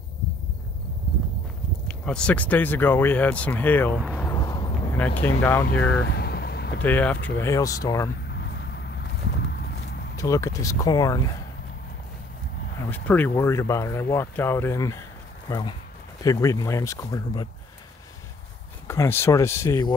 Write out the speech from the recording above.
About 6 days ago we had some hail, and I came down here the day after the hailstorm to look at this corn. I was pretty worried about it. I walked out in, well, pigweed and lambsquarter, but you kind of sort of see